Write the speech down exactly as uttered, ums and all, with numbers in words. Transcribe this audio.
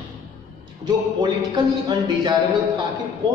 जो politically undesirable था, आखिर कौन?